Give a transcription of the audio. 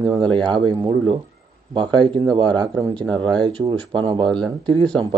1853లో బకాయి కింద వారు ఆక్రమించిన రాయచూర్, ఉస్మానాబాద్లను తిరిగి సంపాదించారు.